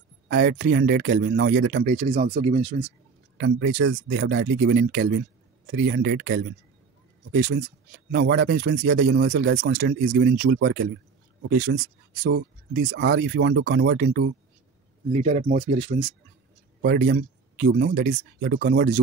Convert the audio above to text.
At 300 Kelvin. Now here the temperature is also given, students. Temperatures they have directly given in Kelvin, 300 Kelvin. Okay students, now what happens, students, here the universal gas constant is given in joule per Kelvin. Okay students, so this R, if you want to convert into liter atmosphere, students, per dm cube, no, that is you have to convert joule.